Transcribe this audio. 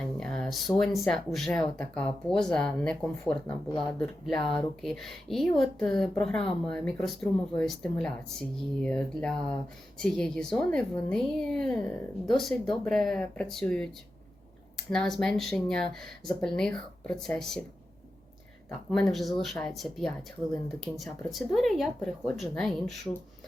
Сонця, вже отака поза некомфортна була для руки. І от програма мікрострумової стимуляції для цієї зони, вони досить добре працюють на зменшення запальних процесів. Так, у мене вже залишається 5 хвилин до кінця процедури, я переходжу на іншу.